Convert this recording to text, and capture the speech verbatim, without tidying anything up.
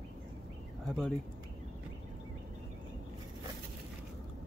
Hi, buddy.